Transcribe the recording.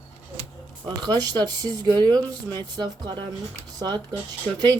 Arkadaşlar, siz görüyorsunuz mu? Etraf karanlık. Saat kaç? Köpeğin.